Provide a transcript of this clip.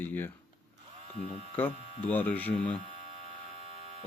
Є кнопка, два режими.